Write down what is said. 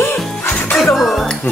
뜨거워.